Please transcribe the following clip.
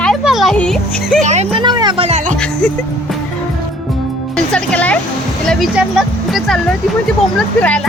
काय बोला ही? काय म्हणावं या बलाला? इन्सर्ट केलाय. तिला विचारलं कुठे चाललोय, ती म्हणते बोंबलत फिरायला.